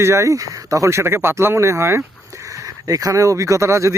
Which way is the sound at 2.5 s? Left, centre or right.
Right.